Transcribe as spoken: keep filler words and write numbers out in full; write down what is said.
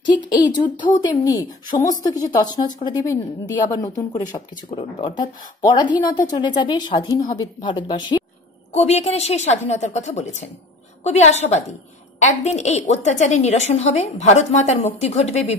ঠিক এই যুদ্ধও তেমনি সমস্ত কিছু তছনছ করে দেবে, দিয়ে আবার নতুন করে সবকিছু করে উঠবে। অর্থাৎ পরাধীনতা চলে যাবে, স্বাধীন হবে ভারতবাসী। কবি এখানে সেই স্বাধীনতার কথা বলেছেন। কবি আশাবাদী, একদিন এই অত্যাচারের নিরসন হবে, ভারত মাতার মুক্তি ঘটবে।